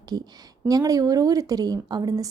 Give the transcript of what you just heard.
ഞങ്ങളെ ഓരോരുത്തരെയും അവിടുന്ന്.